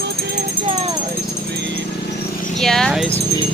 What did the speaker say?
Ice cream. Yeah. Ice cream.